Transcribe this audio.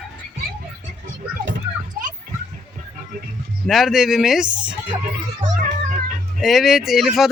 Nerede evimiz? Evet, Elif.